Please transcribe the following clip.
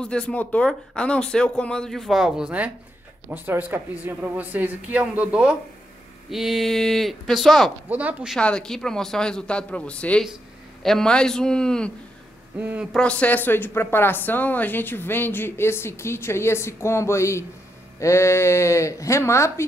Desse motor, a não ser o comando de válvulas, né? Vou mostrar o escapezinho para vocês aqui, é um Dodô. E, pessoal, vou dar uma puxada aqui para mostrar o resultado para vocês. É mais um processo aí de preparação. A gente vende esse kit aí, esse combo aí, remap.